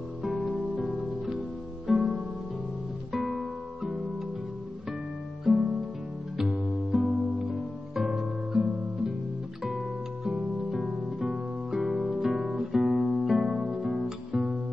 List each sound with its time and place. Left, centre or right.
0.2 s music: centre
3.1 s guitar: centre
5.4 s music: centre
10.9 s music: right
11.1 s music: centre
12.5 s guitar: centre